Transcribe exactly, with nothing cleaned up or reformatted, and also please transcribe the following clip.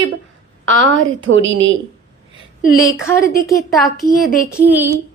আর ধরিনে। লেখার দিকে তাকিয়ে দেখি।